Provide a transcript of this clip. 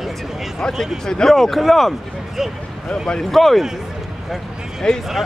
I take it to Yo, Kalam. You going? Hey,